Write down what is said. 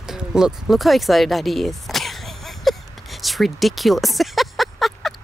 Look how excited Daddy is. It's ridiculous.